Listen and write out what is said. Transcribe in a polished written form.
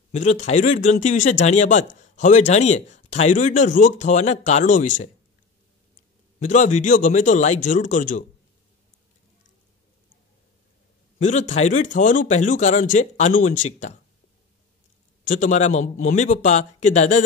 મિત્રો, થાઇરોઇડ ગ્રંથિ વિશે જાણ્યા બાદ હવે જાણીએ થાઇરોઇડનો રોગ થવાના કારણો વિશે. મિત્રો, આ વિડીયો ગમે તો લાઈક જરૂર કરજો. મિત્રો, થાઇરોઇડ થવાનું પહેલું કારણ છે આનુવંશિકતા. જો તમારા મમ્મી પપ્પા કે દાદા